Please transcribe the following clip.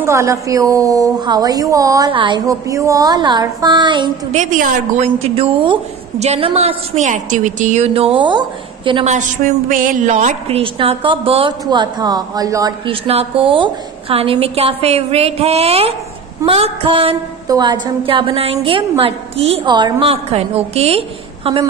All of you. How are you all? I hope you all are fine. Today we are going to do Janmashtami activity. You know, Janmashtami में Lord Krishna का birth हुआ था और Lord Krishna को खाने में क्या favourite है? माखन। तो आज हम क्या बनाएंगे? मटकी और माखन। ओके, हमें।